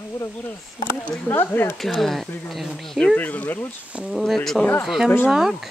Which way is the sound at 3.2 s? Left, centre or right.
Left.